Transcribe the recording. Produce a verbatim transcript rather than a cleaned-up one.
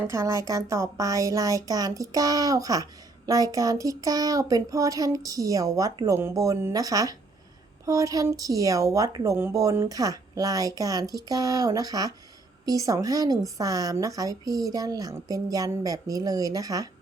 ค่ะรายการต่อไปรายการที่ เก้า ค่ะ รายการที่ เก้า เป็นพ่อท่านเขียววัดหลงบนนะคะ พ่อท่านเขียววัดหลงบนค่ะ รายการที่ เก้า นะคะ ปี สองห้าหนึ่งสาม นะคะพี่ๆด้านหลังเป็นยันแบบนี้เลยนะคะ